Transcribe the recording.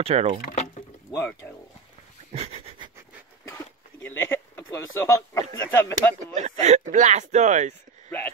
Turtle. Wartortle. Jeg ler. Jeg prøver så hardt, men dette er bedre. Blastoise!